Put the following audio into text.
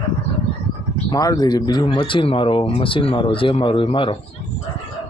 મારી દેજો. બીજું મશીન મારો, મશીન મારો, જે મારો એ મારો.